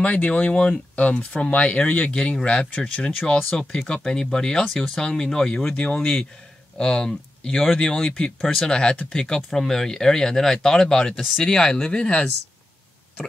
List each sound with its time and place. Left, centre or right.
0.0 s speech: left